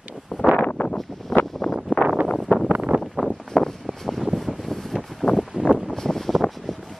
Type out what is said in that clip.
(no speech)